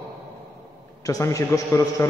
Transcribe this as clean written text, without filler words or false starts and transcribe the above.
Czasami się gorzko rozczarowuję.